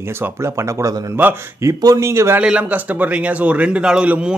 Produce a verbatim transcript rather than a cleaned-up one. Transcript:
So அப்படிலாம் பண்ணக்கூடாது நண்பா. இப்போ நீங்கள் வேலையில்லாமல் கஷ்டப்படுறீங்க. ஸோ ஒரு ரெண்டு நாளோ இல்லை மூணு.